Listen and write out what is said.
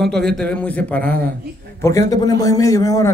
Todavía te ves muy separada. ¿Por qué no te pones vos en medio mejor?